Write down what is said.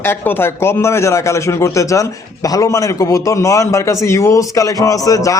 এক কথায় কম দামে যারা কালেকশন করতে চান ভালো মানের কবুতর, নয়ন ভাইয়ের কাছে ইউজ কালেকশন আছে। যা।